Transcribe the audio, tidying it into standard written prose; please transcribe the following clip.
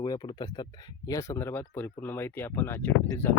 पिवळ्या पडत असतात. या संदर्भात परिपूर्ण माहिती आपण आजच्या व्हिडिओमध्ये जाणून.